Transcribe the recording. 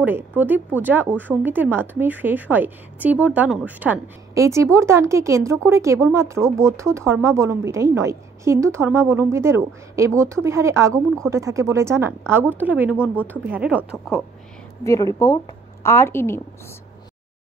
করে প্রদীপ পূজা ও সঙ্গীতের মাধ্যমে শেষ হয় চীবরদান অনুষ্ঠান। এই চীবরদানকে কেন্দ্র করে কেবলমাত্র বৌদ্ধ ধর্মাবলম্বীরাই নয়, হিন্দু ধর্মাবলম্বীদেরও এই বৌদ্ধবিহারে আগমন ঘটে থাকে বলে জানান আগরতলা বেনুবন বৌদ্ধবিহারের অধ্যক্ষ। Bureau report, RE news.